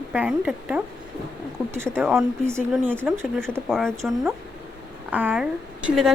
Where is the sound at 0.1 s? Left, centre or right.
Centre.